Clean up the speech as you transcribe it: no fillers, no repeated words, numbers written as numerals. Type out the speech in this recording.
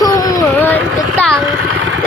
ทุ่มเงินเป็นตังค์